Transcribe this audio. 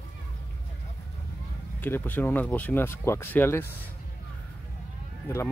Aquí le pusieron unas bocinas coaxiales de la